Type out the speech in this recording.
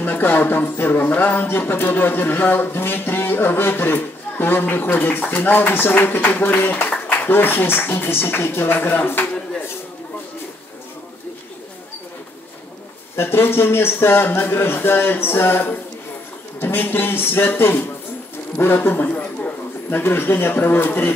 Нокаутом в первом раунде победу одержал Дмитрий Выдрик. И он выходит в финал весовой категории до 60 килограмм. За третье место награждается Дмитрий Святый, город Умань. Награждение проводит